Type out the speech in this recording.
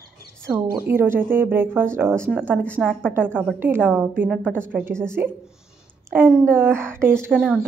So ఈరోజైతే breakfast తనకి snack పెట్టాలి కాబట్టి ఇలా peanut butter spread చేసేసి అండ్ టేస్ట్గానే ఉంటుంది.